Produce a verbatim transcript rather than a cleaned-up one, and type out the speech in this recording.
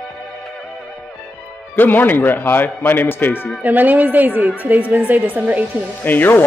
Good morning, Grant High. My name is Casey. And my name is Daisy. Today's Wednesday, December eighteenth. And you're